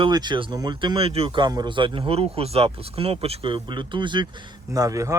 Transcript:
Величезну мультимедію, камеру заднього руху, запуск кнопочкою, блютузик, навігацію.